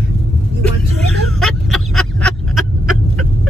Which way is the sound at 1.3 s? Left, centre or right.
Centre.